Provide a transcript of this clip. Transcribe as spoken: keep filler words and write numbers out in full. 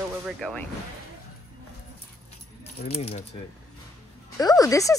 Where we're going. What do you mean that's it? Ooh, this is